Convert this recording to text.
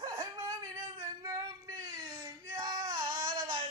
Mommy doesn't love me. Yeah.